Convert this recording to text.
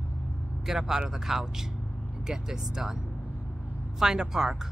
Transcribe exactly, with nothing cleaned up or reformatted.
Get up out of the couch and get this done. Find a park.